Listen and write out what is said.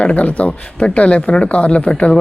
పెడగలుగుతాం. Petrol అయిపోయినప్పుడు కార్లో petrol.